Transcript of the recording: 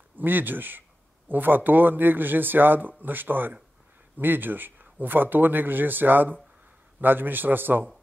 Mídias, um fator negligenciado na história. Mídias, um fator negligenciado na administração.